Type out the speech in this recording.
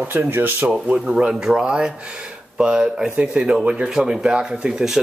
Just so it wouldn't run dry. But I think they know when you're coming back. I think they said